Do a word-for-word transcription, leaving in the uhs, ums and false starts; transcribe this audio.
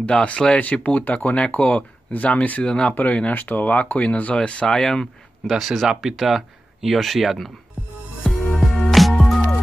Da sledeći put ako neko zamisli da napravi nešto ovako i nazove sajam, da se zapita još jednom.